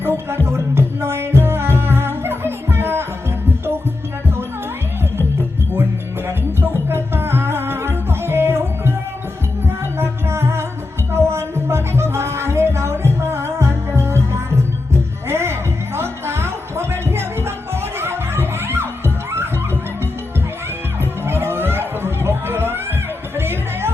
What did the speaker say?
ตุ๊กตุนหน่อยนะ หน้าเหมือนตุ๊กตุน หุ่นเหมือนตุ๊กตา เอวกลมงามหนักหนาตะวันบัญชาให้เราได้มาเจอกัน เอ๊ะน้องสาวมาเป็นเพียพี่บางโปดิ เอาเลยครับท่านผู้ชมที่รัก คดีไปไหนแล้ว